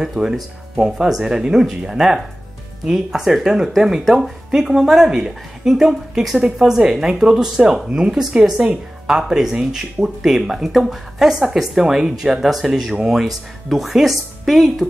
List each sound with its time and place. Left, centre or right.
0.0 s speech: centre